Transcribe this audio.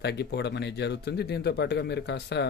తగ్గిపోవడం అనేది జరుగుతుంది. దీంతో పాటుగా మీరు కాస్త